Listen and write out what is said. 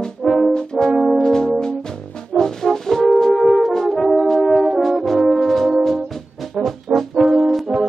(no speech)